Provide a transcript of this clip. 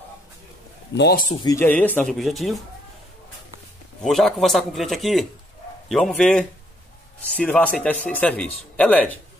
Nosso vídeo é esse, nosso objetivo. Vou já conversar com o cliente aqui e vamos ver se ele vai aceitar esse serviço. É LED.